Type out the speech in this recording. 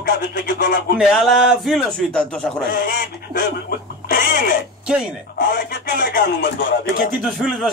Κάθεσαι και τον ακούς. Ναι, αλλά φίλος σου ήταν τόσα χρόνια. Και είναι. Και είναι. Αλλά και τι να κάνουμε τώρα δηλαδή. Και τι τους φίλους μας.